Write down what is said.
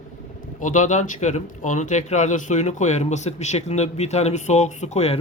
Odadan çıkarım. Onu tekrar da suyunu koyarım. Basit bir şekilde bir tane bir soğuk su koyarım.